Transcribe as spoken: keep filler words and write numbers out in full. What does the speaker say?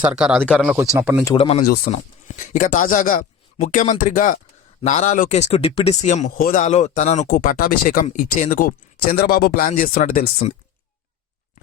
సర్కార్ అధికారంలోకి వచ్చినప్పటి నుంచి కూడా మనం చూస్తున్నాం. ఇక తాజాగా ముఖ్యమంత్రిగా నారా లోకేష్కు డిప్యూటీ సీఎం హోదాలో తనకు పట్టాభిషేకం ఇచ్చేందుకు చంద్రబాబు ప్లాన్ చేస్తున్నట్టు తెలుస్తుంది.